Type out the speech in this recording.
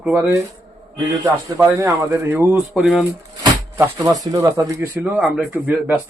শুক্রবারে ভিডিওতে আসতে পারিনি, আমাদের হিউজ পরিমাণ কাস্টমার ছিল, বেচা বিক্রি ছিল, আমরা একটু ব্যস্ত।